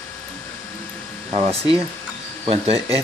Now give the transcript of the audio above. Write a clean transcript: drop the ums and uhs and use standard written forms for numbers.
Está vacía. Pues entonces.